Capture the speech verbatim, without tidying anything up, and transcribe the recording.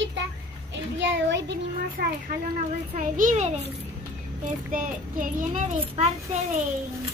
El día de hoy venimos a dejarle una bolsa de víveres, este, que viene de parte de